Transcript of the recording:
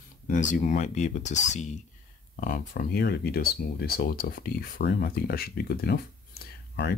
And as you might be able to see from here, let me just move this out of the frame. I think that should be good enough. All right.